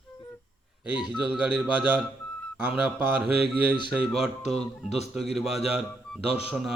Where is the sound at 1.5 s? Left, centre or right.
Centre.